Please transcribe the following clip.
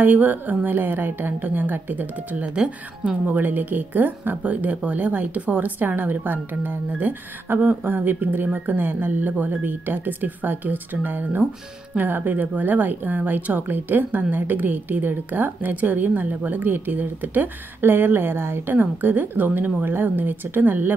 5 ലെയറായിട്ടാണ് കേട്ടോ ഞാൻ കട്ട് ചെയ്തെടുത്തിട്ടുള്ളത് മുകളിലെ കേക്ക്. അപ്പോൾ ഇതേപോലെ വൈറ്റ് ഫോറസ്റ്റ് ആണ് അവർ പറഞ്ഞിട്ടുണ്ടായിരുന്നത്. അപ്പോൾ വിപ്പിംഗ് ക്രീമൊക്കെ നല്ലപോലെ ബീറ്റാക്കി സ്റ്റിഫാക്കി വെച്ചിട്ടുണ്ടായിരുന്നു. അപ്പോൾ ഇതേപോലെ വൈറ്റ് ചോക്ലേറ്റ് നന്നായിട്ട് ഗ്രേറ്റ് ചെയ്തെടുക്കുക. ചെറിയ നല്ലപോലെ ഗ്രേറ്റ് ചെയ്തെടുത്തിട്ട് ലെയർ ലെയറായിട്ട് നമുക്കിത് ഒന്നിന് മുകളിലായി ഒന്ന് വെച്ചിട്ട് നല്ല